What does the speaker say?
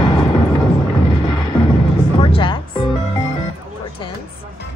4 jacks, 4 tens.